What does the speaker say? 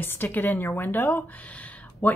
Stick it in your window. What